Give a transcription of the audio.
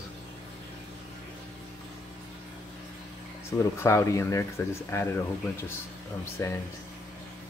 It's a little cloudy in there because I just added a whole bunch of sand.